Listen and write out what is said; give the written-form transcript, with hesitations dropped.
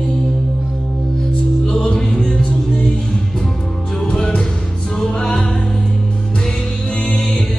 So Lord, reveal to me your word so I may live.